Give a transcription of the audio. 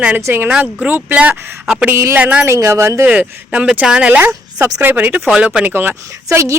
நினச்சிங்கன்னா குரூப்பில், அப்படி இல்லைன்னா நீங்கள் வந்து நம்ம சேனலை சப்ஸ்கிரைப் பண்ணிவிட்டு ஃபாலோ பண்ணிக்கோங்க. ஸோ.